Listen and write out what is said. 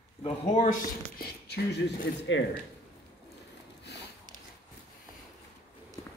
The horse chooses its air.